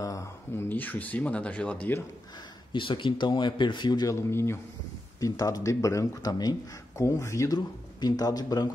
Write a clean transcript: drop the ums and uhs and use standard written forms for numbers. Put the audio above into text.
Um nicho em cima, né, da geladeira. Isso aqui então é perfil de alumínio pintado de branco também, com vidro pintado de branco.